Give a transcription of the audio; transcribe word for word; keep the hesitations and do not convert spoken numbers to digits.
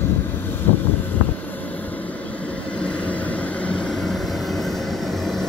(no speech)